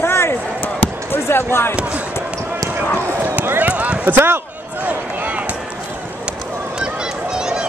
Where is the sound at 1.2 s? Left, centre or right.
Left.